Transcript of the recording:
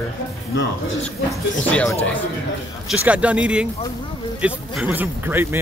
No. We'll see how it tastes. Just got done eating. It was a great meal.